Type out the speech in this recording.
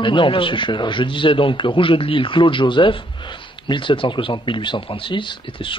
Mais non, parce que je disais donc que Rouget de Lisle, Claude Joseph, 1760-1836, était